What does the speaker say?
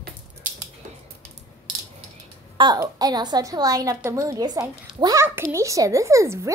Oh, and also to line up the mood, you're saying, wow, Kennisha, this is